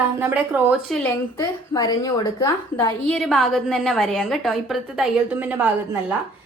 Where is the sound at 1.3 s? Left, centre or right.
Centre.